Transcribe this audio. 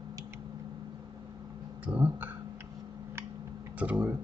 Так. Троє.